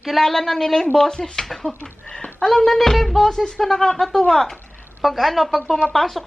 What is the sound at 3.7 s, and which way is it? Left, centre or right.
Speech, left.